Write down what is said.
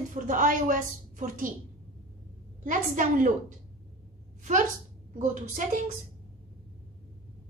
For the iOS 14. Let's download. First, go to Settings.